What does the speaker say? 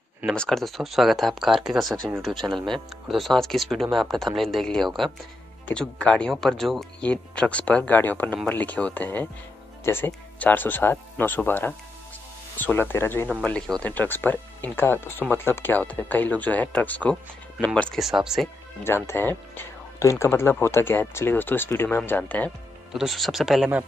नमस्कार दोस्तों, स्वागत है आपका R K construction YouTube channel में। और दोस्तों आज की इस वीडियो में आपने थंबनेल देख लिया होगा कि जो गाड़ियों पर जो ये ट्रक्स पर गाड़ियों पर नंबर लिखे होते हैं, जैसे 407, 912, 1613 जो ये नंबर लिखे होते हैं ट्रक्स पर, इनका दोस्तों मतलब क्या होता है। कई लोग जो है ट्रक्स को नंबर्स के हिसाब से जानते हैं, तो इनका मतलब होता क्या है, चलिए दोस्तों इस वीडियो में हम जानते हैं। तो दोस्तों सबसे पहले मैं